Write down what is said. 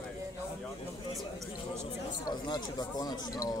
Pa znači da konačno